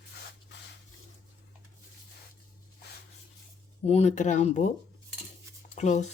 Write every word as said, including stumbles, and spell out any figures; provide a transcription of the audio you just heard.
மூணு கிராம்பு, க்ளோவ்ஸ்.